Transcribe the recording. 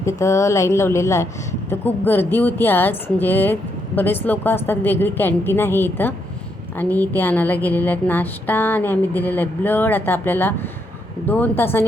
तिथं लाईन लावलेलं आहे. तर खूप गर्दी होती आज, म्हणजे बरेच लोक असतात. वेगळी कॅन्टीन आहे इथं आणि ते आणायला गेलेले आहेत नाश्ता आणि आम्ही दिलेला आहे ब्लड. आता आपल्याला 2 तासांनी.